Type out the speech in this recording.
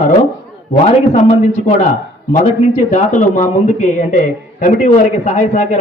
వారికి సంబంధించి కూడా మొదటి నుంచి దాతలు మా ముందుకి అంటే కమిటీ వారికి సహాయ సహకారం.